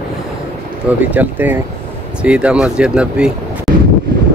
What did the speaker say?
तो अभी चलते हैं सीधा मस्जिद नबवी।